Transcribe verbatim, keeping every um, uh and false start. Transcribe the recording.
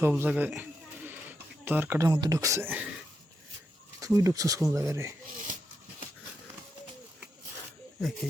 সব জায়গায় তার কাটার মধ্যে ঢুকছে। তুই ঢুকছিস কোন জায়গায় রে? একই।